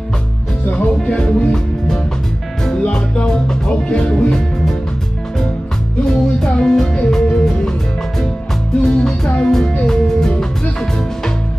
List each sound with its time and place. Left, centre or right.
0.7 s music: left
6.0 s music: centre
8.8 s music: centre